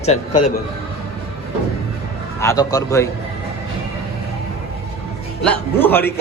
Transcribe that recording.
ચાલ, કરે બંધ. આ તો કર ભાઈ. લા, હું હરી.